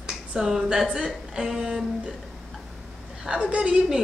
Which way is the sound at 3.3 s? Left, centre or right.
Right.